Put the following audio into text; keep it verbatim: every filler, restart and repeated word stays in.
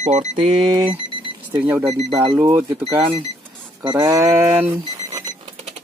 Sporty, setirnya udah dibalut gitu kan, keren.